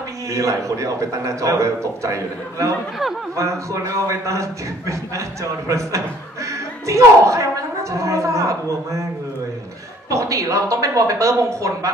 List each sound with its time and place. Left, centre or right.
0.3 s a man's voice: right
10.0 s speech: right